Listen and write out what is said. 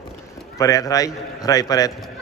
Вперед грай, грай вперед.